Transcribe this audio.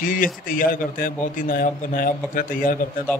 चीज़ ऐसी तैयार करते हैं, बहुत ही नायाब नायाब बकरे तैयार करते हैं। तो आप।